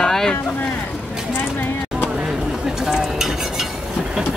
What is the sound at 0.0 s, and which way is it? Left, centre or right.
Boat, centre.